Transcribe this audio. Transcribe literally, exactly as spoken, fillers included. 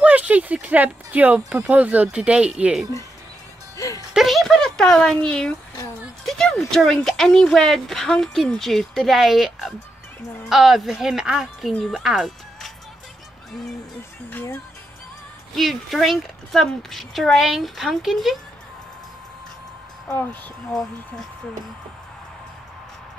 Wish she's accept your proposal to date you? Did he put a spell on you? No. Did you drink any weird pumpkin juice the day No. of him asking you out? Mm, is he here? You drink some strange pumpkin juice? Oh, he, oh, he texted me.